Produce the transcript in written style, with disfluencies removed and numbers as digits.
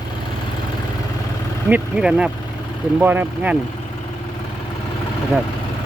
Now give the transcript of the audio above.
มิดคือกันนะครับเป็นบ่อนะครับงานนี้ นะครับ